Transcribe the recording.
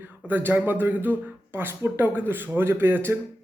অর্থাৎ যার মাধ্যমে কিন্তু পাসপোর্টটাও কিন্তু সহজে পেয়ে যাচ্ছেন।